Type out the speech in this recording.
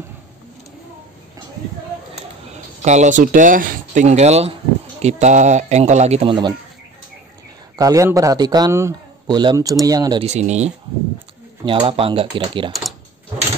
Kalau sudah, tinggal kita engkol lagi teman-teman. Kalian perhatikan bolam cumi yang ada di sini, nyala apa enggak kira-kira.